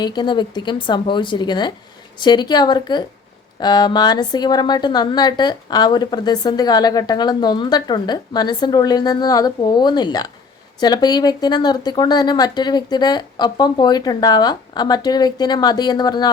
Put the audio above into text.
സ്നേഹിക്കുന്ന വ്യക്തിക്കും സംഭവിച്ചിരിക്കുന്നത്. ശരിക്കും അവർക്ക് മാനസികപരമായിട്ട് നന്നായിട്ട് ആ ഒരു പ്രതിസന്ധി കാലഘട്ടങ്ങൾ നൊന്തിട്ടുണ്ട്. മനസ്സിന്റെ ഉള്ളിൽ നിന്ന് അത് പോകുന്നില്ല. ചിലപ്പോൾ ഈ വ്യക്തിനെ നിർത്തിക്കൊണ്ട് തന്നെ മറ്റൊരു വ്യക്തിയുടെ ഒപ്പം പോയിട്ടുണ്ടാവാം. ആ മറ്റൊരു വ്യക്തിനെ മതി എന്ന് പറഞ്ഞാൽ.